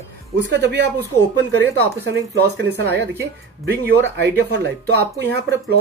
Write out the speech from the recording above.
उसका जब भी आप उसको ओपन करें तो आपके सामने एक प्लस का निशान आएगा। देखिए bring your idea for life. तो आपको यहाँ पर